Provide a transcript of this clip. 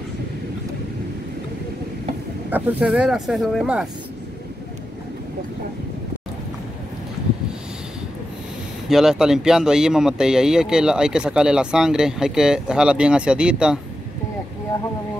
A proceder a hacer lo demás. Ya la está limpiando ahí, mamá Teya. Ahí hay que sacarle la sangre, hay que dejarla bien aseadita. Sí, aquí ya solo bien.